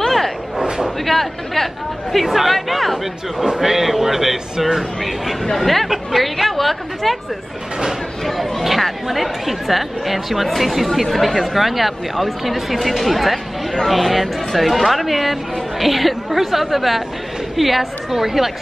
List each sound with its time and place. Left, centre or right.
0.0 s a sound: centre
0.6 s a sound: right
1.0 s speech: centre
2.2 s speech: centre
5.6 s speech: centre
8.2 s speech: centre